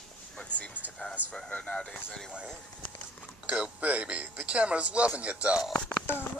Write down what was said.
What seems to pass for her nowadays anyway. Go, baby. The camera's loving you, doll.